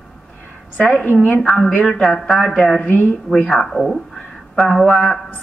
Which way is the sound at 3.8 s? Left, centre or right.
Centre.